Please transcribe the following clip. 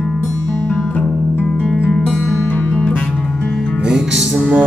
Niks te.